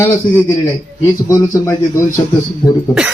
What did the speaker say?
सुद्धा दिलेलं आहे. हीच बोलून माझे दोन शब्द बोलू करतो.